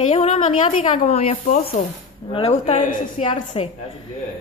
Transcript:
Ella es una maniática como mi esposo. No le gusta ensuciarse. That's good.